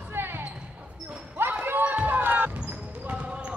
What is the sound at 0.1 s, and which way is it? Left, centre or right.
Basketball bounce, right.